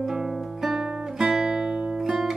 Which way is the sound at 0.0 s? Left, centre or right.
Centre.